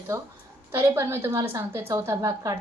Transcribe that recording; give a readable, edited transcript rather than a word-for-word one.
तो तरी पण मी तुम्हाला सांगते, चौथा भाग काढ.